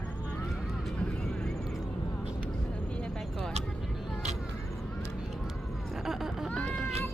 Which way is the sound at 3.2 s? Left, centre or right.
Centre.